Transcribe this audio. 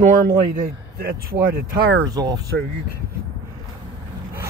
Normally, that's why the tire's off, so you can.